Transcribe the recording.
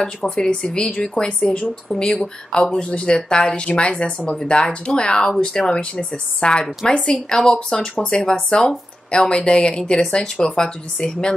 De conferir esse vídeo e conhecer junto comigo alguns dos detalhes de mais essa novidade. Não é algo extremamente necessário, mas sim, é uma opção de conservação, é uma ideia interessante pelo fato de ser menor.